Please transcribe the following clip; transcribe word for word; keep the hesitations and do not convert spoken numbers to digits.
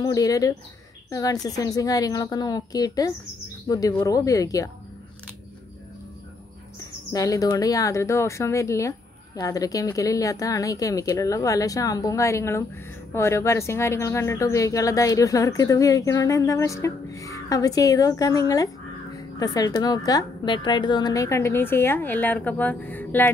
മുടിയിലൊരു കൺസിസ്റ്റൻസിയും കാര്യങ്ങളൊക്കെ നോക്കിയിട്ട് ബുദ്ധിപൂർവ്വം ഉപയോഗിക്കുക. എന്തായാലും ഇതുകൊണ്ട് യാതൊരു ദോഷവും വരില്ല, യാതൊരു കെമിക്കലും ഇല്ലാത്തതാണ്. ഈ കെമിക്കലുള്ള പല ഷാമ്പുവും കാര്യങ്ങളും ഓരോ പരസ്യം കാര്യങ്ങളും കണ്ടിട്ട് ഉപയോഗിക്കാനുള്ള ധൈര്യമുള്ളവർക്ക് ഇത് ഉപയോഗിക്കണോണ്ട് എന്താ പ്രശ്നം? അപ്പോൾ ചെയ്ത് നോക്കുക, നിങ്ങൾ റിസൾട്ട് നോക്കുക. ബെറ്ററായിട്ട് തോന്നുന്നുണ്ടെങ്കിൽ കണ്ടിന്യൂ ചെയ്യുക. എല്ലാവർക്കും അപ്പോൾ.